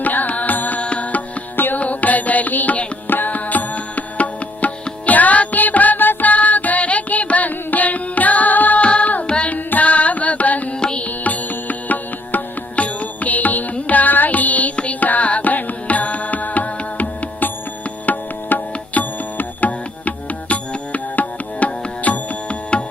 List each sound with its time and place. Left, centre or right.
0.0 s music: left
0.8 s music: left
1.5 s music: left
1.8 s music: left
6.3 s carnatic music: left
8.8 s carnatic music: left
9.2 s carnatic music: left
9.5 s carnatic music: left
10.8 s music: left
11.0 s music: left
18.0 s tabla: left